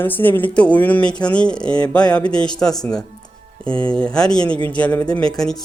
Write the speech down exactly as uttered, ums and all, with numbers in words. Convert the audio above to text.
Gelmesiyle birlikte oyunun mekaniği e, bayağı bir değişti aslında. E, her yeni güncellemede mekanik.